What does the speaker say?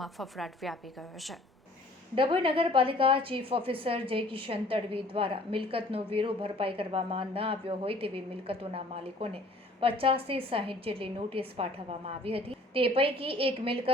ફફડાટ વ્યાપી ગયો છે. ડભોઈ નગરપાલિકા ચીફ ઓફિસર જયકિશન તડવી દ્વારા મિલકતનો વેરો ભરપાઈ કરવામાં ન આવ્યો હોય તેવી મિલકતોના માલિકોને 50થી 60 જેટલી નોટિસ પાઠવવામાં આવી હતી. તે પૈકી એક મિલકત.